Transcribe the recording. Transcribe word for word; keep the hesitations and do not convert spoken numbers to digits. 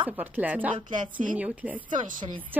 صفر ثلاثة ثمانية وثلاثين ثمانية وثلاثين ستة وعشرين.